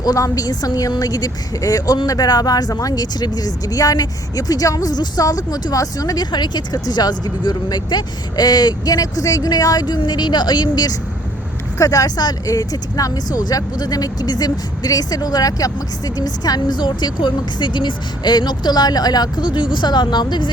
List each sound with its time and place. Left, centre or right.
0.0 s a woman's voice: left
11.8 s a woman's voice: left